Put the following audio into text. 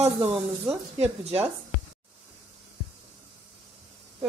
Bazlamamızı yapacağız.